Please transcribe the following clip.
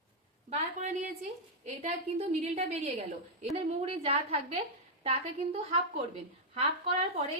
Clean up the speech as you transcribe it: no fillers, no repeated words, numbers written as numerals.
বার করে নিয়েছি, এটা কিন্তু মিডিলটা বেরিয়ে গেল। এখানে মুহুরি যা থাকবে তাকে কিন্তু হাফ করবেন। হাফ করার পরে।